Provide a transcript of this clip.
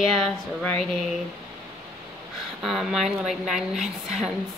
Or Rite Aid. Mine were like 99 cents.